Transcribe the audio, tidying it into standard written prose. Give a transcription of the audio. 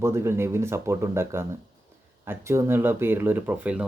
9കൾ നെവിന് support ഉണ്ടാക്കാമെന്ന്. അച്ചു എന്നുള്ള പേരുള്ളൊരു പ്രൊഫൈലിൽ.